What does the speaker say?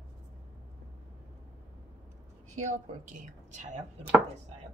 휘어 볼게요. 자요. 이렇게 됐어요.